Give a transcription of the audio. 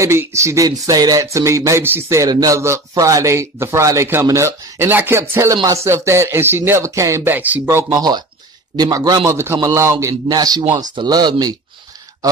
Maybe she didn't say that to me. Maybe she said another Friday, the Friday coming up. And I kept telling myself that, and she never came back. She broke my heart. Then my grandmother come along, and now she wants to love me.